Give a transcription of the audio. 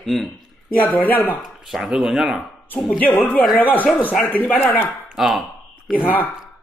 你看多少年了吧？ 30多年了。从不结婚，主要是俺小时候30，跟你班那的。啊。你看。